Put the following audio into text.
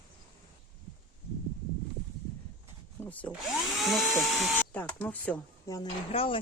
Ну все. Ну все. Так, ну все, я наигралась.